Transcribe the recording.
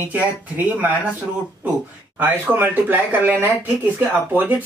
नीचे है 3 माइनस √2। इसको मल्टीप्लाई कर लेना है, ठीक इसके अपोजिट।